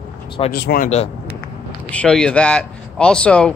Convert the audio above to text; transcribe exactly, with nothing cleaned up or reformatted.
So I just wanted to show you that. Also,